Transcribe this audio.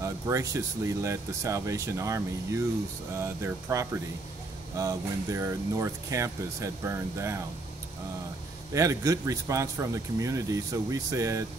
Graciously let the Salvation Army use their property when their North Campus had burned down. They had a good response from the community, so we said,